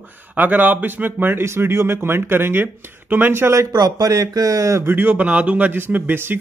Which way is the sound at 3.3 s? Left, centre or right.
Right.